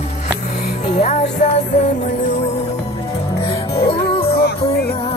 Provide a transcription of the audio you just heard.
Я ж за землю ухопила.